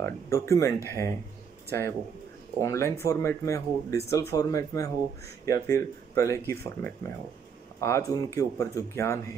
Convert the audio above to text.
Document हैं, चाहे वो ऑनलाइन फॉर्मेट में हो, डिजिटल फॉर्मेट में हो या फिर प्रलेखी फॉर्मेट में हो, आज उनके ऊपर जो ज्ञान है।